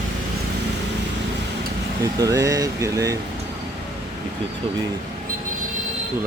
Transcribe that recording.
ভিতরে গেলে কিছু ছবি।